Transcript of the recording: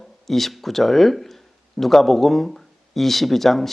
29절, 누가복음 22장